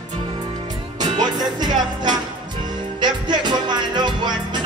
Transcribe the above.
But you see after them take away my loved ones, me.